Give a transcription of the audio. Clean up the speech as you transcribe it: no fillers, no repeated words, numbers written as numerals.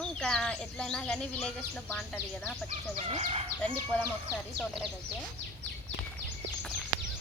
ఇంకా ఎట్లయినా కానీ విలేజెస్లో బాగుంటుంది కదా పచ్చగాని. రండి పోదాం ఒకసారి తోటలోకి అయితే.